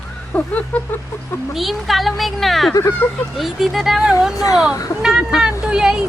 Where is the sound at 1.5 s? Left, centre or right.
Centre.